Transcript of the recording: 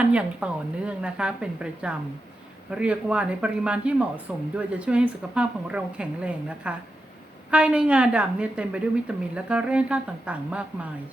อย่างต่อเนื่องนะคะ เป็นประจำ เรียกว่าในปริมาณที่เหมาะสมด้วยจะช่วยให้สุขภาพของเราแข็งแรงนะคะ ภายในงาดำเนี่ยเต็มไปด้วยวิตามินและก็แร่ธาตุต่างๆ มากมาย